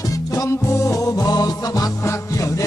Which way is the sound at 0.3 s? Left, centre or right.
Left.